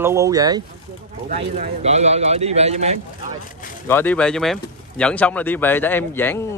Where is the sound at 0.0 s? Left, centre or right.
Centre.